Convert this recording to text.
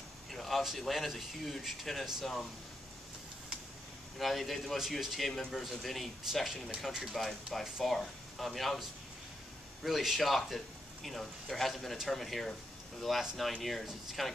You know, obviously Atlanta's a huge tennis. You know, I think they're the most USTA members of any section in the country by far. I mean, I was really shocked that, you know, there hasn't been a tournament here over the last 9 years. It's kind of